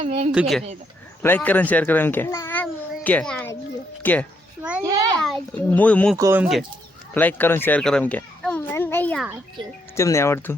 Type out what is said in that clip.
તું કે લાઈક કરો, શેર કરો એમ કે. કે હું કહું એમ કે લાઈક કરો, શેર કરો એમ કે. કેમ નહીં આવડતું?